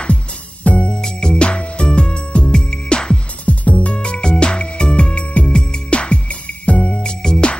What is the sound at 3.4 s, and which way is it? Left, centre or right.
Music, left.